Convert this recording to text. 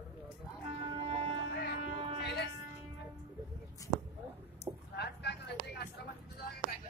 काय करायचं? आश्रमात तिथं जागा काय?